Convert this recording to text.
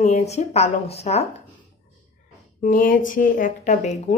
নিয়েছি পালং শাক, নিয়েছি একটা বেগুন।